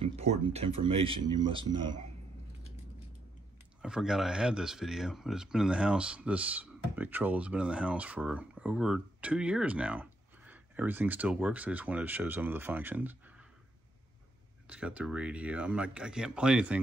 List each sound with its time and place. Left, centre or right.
0.0 s speech: centre
3.8 s speech: centre
14.7 s speech: centre